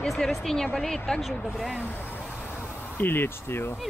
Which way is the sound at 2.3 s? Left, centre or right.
Left.